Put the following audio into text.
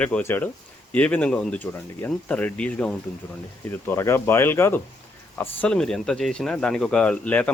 కోసాడు. ఏ విధంగా ఉంది చూడండి, ఎంత రెడ్డిష్గా ఉంటుంది చూడండి. ఇది త్వరగా బాయిల్ కాదు అస్సలు. మీరు ఎంత చేసినా దానికి ఒక లేత.